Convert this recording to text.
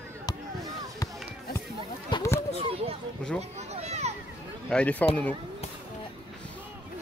Bonjour. Ah, il est fort, Nono.